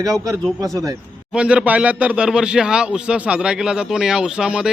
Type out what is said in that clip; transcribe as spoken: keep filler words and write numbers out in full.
गावकर जोपासत आहेत. आपण जर पाहिला तर दरवर्षी हा उत्सव साजरा केला जातो आणि या उत्सवामध्ये.